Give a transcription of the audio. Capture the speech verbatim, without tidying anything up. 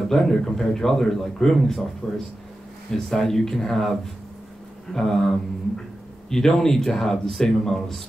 Blender compared to other like grooming softwares is that you can have, um, you don't need to have the same amount of